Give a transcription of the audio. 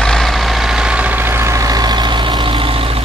(no speech)